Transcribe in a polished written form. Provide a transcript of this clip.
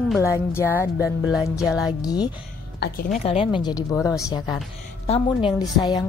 Belanja dan belanja lagi, akhirnya kalian menjadi boros ya kan. Namun yang disayangkan